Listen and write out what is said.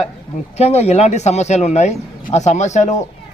ముఖ్యంగా ఎలాంటి సమస్యలు ఉన్నాయి, ఆ సమస్యలు